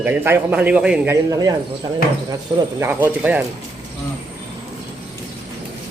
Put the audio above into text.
Ganyan tayo kamahal ni Joaquin. Ganyan lang yan. Putang ina, pagkasunod, pag nakakotse pa yan. Ah.